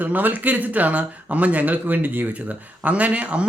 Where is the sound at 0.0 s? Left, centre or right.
Right.